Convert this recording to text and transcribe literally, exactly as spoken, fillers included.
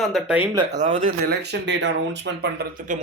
அந்த டைமில், அதாவது இந்த election date announcement பண்ணுறதுக்கு.